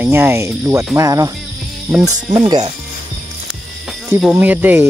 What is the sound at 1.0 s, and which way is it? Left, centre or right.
Speech, right.